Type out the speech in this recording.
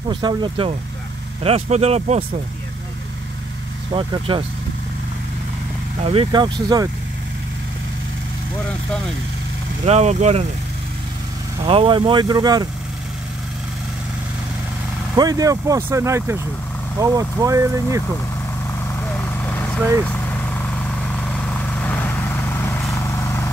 Postavljate ovo? Raspodela posla. Svaka čast. A vi kako se zovete? Goran Stanojević. Bravo, Gorane. A ovaj moj drugar? Koji deo posla je najteži? Ovo tvoje ili njihovo? Sve isto. Sve isto.